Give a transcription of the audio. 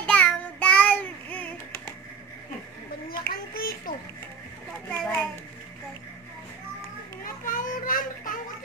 Banyakan ku itu. Kenapa orang?